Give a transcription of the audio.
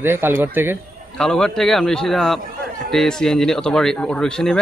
কালুরঘাট থেকে? কালুরঘাট থেকে আপনি সেটা একটা সিএনজি অথবা অটোরিকশা নেবেন।